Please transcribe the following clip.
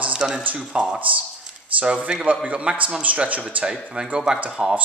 This is done in two parts. So if you think about, we've got maximum stretch of the tape, and then go back to half.